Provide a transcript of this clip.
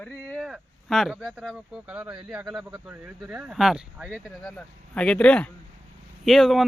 ಬರೀ ಹಾಂ ರೀ. ಕಬ್ಬು ಎತ್ತರ ಆಗ್ಬೇಕು, ಕಲರ್ ಎಲ್ಲಿ ಆಗಲ್ಲ ಬೇಕಂತ ಹೇಳಿದ್ರಿ. ಹಾಂ ರೀ. ಆಗೈತ್ರಿ ಅದೆಲ್ಲ. ಆಗೈತ್ರಿ. ಏ ಒಂದು.